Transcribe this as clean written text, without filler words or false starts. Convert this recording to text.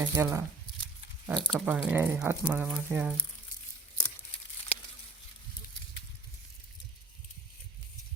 ચાલા આ કપાસ વીણાય હાથમાં છે.